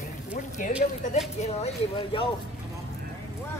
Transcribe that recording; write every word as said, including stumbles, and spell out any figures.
Quýnh kiểu giống như tennis vậy rồi, cái gì mà vô.